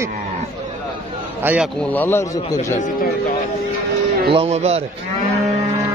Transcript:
حياكم الله، الله يرزقكم ان شاء الله. اللهم بارك.